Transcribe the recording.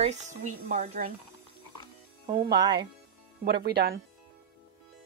Very sweet margarine. Oh my. What have we done?